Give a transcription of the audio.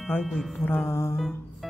아이고 이뻐라.